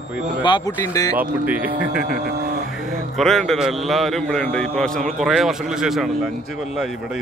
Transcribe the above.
ബാപ്പുട്ടി ഉണ്ട്, ബാപ്പുട്ടി കുറേ ഉണ്ട്, എല്ലാവരും ഇവിടെ ഉണ്ട്. ഈ പ്രാവശ്യം നമ്മൾ കുറേ വർഷങ്ങൾക്ക് ശേഷമാണല്ലോ, 5 കൊല്ലമായി ഇവിടെ.